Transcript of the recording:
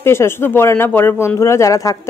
Special, শুধু বরের না, বরের বন্ধুরা যারা থাকতে।